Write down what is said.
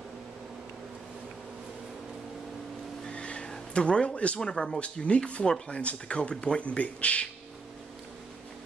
The Royal is one of our most unique floor plans at the Cove at Boynton Beach.